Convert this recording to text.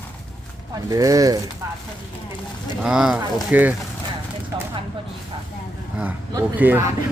เด้ บาทพอดีเป็น โอเค เป็น2,000พอดีค่ะ โอเค ลด1 บาท